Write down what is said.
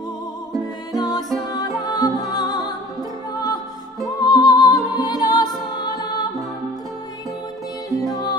Come la salamandra, come la salamandra in ogni.